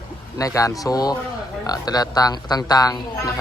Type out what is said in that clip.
ในการโชว์แต่ละต่างต่างๆนะครั